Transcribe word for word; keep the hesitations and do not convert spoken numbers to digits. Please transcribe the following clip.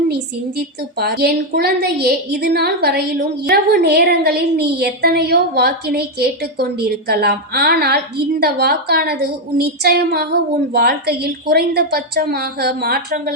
நீ சிந்தித்து பார். என் குழந்தையே, இது நாள் வரையிலும் இரவு நேரங்களில் நீ எத்தனையோ வாக்கினை கேட்டுக்கொண்டிருக்கலாம். ஆனால் இந்த வாக்கானது நிச்சயமாக உன் வாழ்க்கையில் குறைந்தபட்சமாக மாற்றங்கள்.